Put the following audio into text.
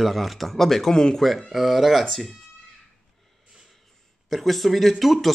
La carta. Vabbè, comunque, ragazzi, per questo video è tutto.